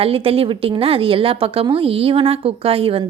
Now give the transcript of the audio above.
தள்ளி தள்ளி விட்டிங்கன்னா அது எல்லா பக்கமும் ஈவனாக குக்காகி வந்து.